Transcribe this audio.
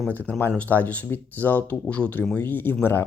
Нормальну стадію собі золоту, уже отримую її і вмираю.